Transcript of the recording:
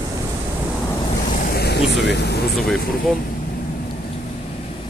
В кузові грузовий фургон.